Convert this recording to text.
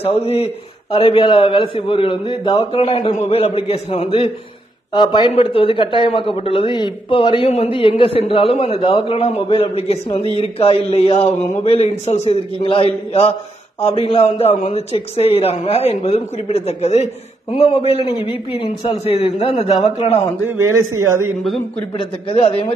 Saudi அரேபியாவில் வேலை செய்பவர்கள் வந்து தவக்கல்னா என்ற மொபைல் அப்ளிகேஷனை வந்து பயன்படுத்துவது கட்டாயமாக்கப்பட்டுள்ளது. இப்போ வரையும் வந்து எங்கே சென்றாலும் அந்த தவக்கல்னா மொபைல் அப்ளிகேஷன் வந்து இருக்கா இல்லையா, அவங்க மொபைலை இன்ஸ்டால் செய்திருக்கீங்களா இல்லையா அப்படின்லாம் வந்து அவங்க வந்து செக் செய்கிறாங்க என்பதும் குறிப்பிடத்தக்கது. உங்கள் மொபைலில் நீங்கள் VPN install செய்திருந்தால் அந்த தவக்கல்னா வந்து வேலை செய்யாது என்பதும் குறிப்பிடத்தக்கது. அதே மாதிரி.